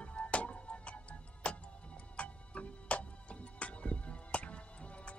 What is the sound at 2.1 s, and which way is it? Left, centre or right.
Music, left.